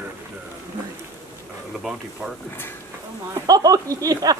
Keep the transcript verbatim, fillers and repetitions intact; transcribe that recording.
At uh, uh, Labonte Park. Oh my. Oh, yeah.